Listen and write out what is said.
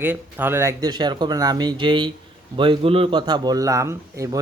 তাহলে লাইক দিয়ে শেয়ার করবেন। আমি যেই বইগুলোর কথা বললাম, এই বই।